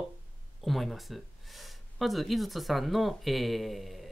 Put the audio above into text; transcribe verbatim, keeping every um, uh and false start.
思います。まず、井筒さんの、えー